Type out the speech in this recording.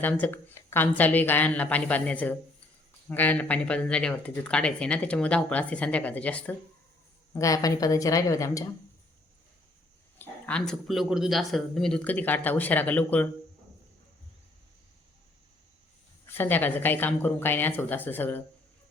आमचं काम चालू आहे गायांना पाणी पाजण्याचं. गायांना पाणी पाजून झाल्यावरती दूध काढायचं आहे ना, त्याच्यामुळे धावपळ असते संध्याकाळचं जास्त. गाया पाणी पाजायच्या राहिल्या होत्या आमच्या. आमचं खूप लवकर दूध असतं. तुम्ही दूध कधी काढता, उशिरा का लवकर? संध्याकाळचं काही काम करून काही नाही असं होत असतं सगळं.